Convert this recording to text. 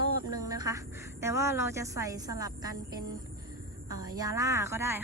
รอบนึงนะคะ แต่ว่าเราจะใส่สลับกันเป็น ยาล่าก็ได้